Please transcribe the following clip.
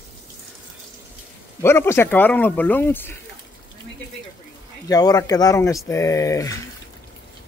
Bueno, pues se acabaron los balloons. Y ahora quedaron.